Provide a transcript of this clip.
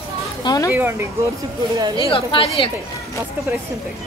అవునా? ఇదిగోండి గోరుచిక్కుడుకాయలు ఎంత ఫ్రెష్ ఉంటాయి, మస్తు ఫ్రెష్ ఉంటాయి.